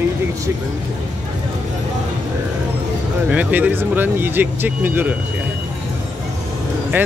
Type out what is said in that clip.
Gidecek benimki. Mehmet Bey de bizim buranın yiyecek içecek müdürü. Yani. En